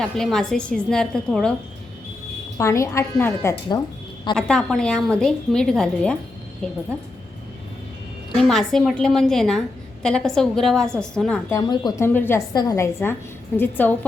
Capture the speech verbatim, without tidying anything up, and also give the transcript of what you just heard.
आपले मासे शिजणार तर थोडं पाणी आटणार त्यातलं. आता आपण यामध्ये मीठ घालूया. हे बघा, आणि मासे म्हटले म्हणजे ना त्याला कसं उग्रवास असतो ना, त्यामुळे कोथिंबीर जास्त घालायचा, म्हणजे चव.